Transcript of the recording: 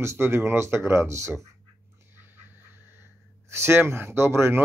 190 градусов. Всем доброй ночи.